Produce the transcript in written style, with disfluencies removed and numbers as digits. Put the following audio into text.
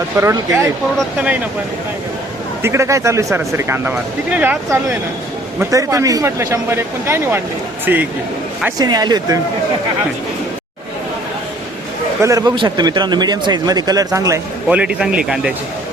परवडलं की? काय परवडत तर नाही ना, पण काय करणार. तिकडे काय चालू आहे सरासरी कांदा माल? तिकडे व्याज चालू आहे ना. मग तरी तुम्ही म्हटलं 100 एक, पण काय नाही वाढले. ठीक आहे, अशाने आले होते तुम्ही. कलर बघू शकता मित्रांनो, मीडियम साईज मध्ये कलर चांगला आहे, क्वालिटी चांगली आहे कांद्याची.